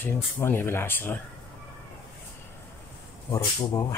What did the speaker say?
8 بالعشرة والرطوبة.